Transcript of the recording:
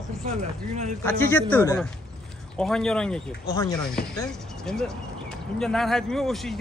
Xursandlar. Bugun Qayerga ketdi ular? Ohangaronga ketdi. Ohangaronga ketdi. Endi bunga narx aytmayman, o'sha.